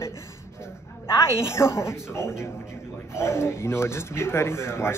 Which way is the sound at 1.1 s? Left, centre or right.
Left.